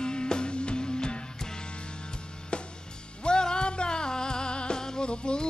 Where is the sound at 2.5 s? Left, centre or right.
Left.